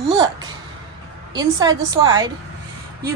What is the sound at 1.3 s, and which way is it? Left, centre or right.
A woman's voice, centre.